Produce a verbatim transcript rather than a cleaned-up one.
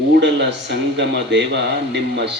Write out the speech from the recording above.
ಕೂಡಲ ಸಂಗಮ ದೇವ ನಿಮ್ಮ.